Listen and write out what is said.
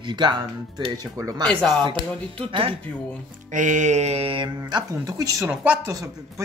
Gigante, c'è quello maxi. Esatto, abbiamo di tutto di più. E appunto qui ci sono quattro.